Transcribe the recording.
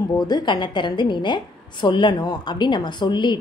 போது கண்ணை திறந்து நீ சொல்லணும் அப்படின்னு நம்ம சொல்லி.